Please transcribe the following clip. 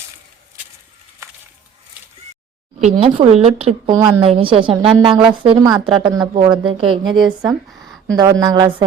പിന്നെ ഫുള്ള് ട്രിപ്പും വന്നതിന് ശേഷം രണ്ടാം ക്ലാസ്സിൽ മാത്രമായിട്ടാണ് പോണത്. കഴിഞ്ഞ ദിവസം എന്താ ഒന്നാം ക്ലാസ്.